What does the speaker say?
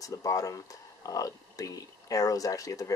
To the bottom, the arrow is actually at the very